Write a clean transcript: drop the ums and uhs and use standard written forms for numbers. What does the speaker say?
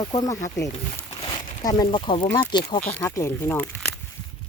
คนมาหักเล่น ถ้ามันบ่เขาบ่มาเก็บเขาก็หักเล่นพี่น้อง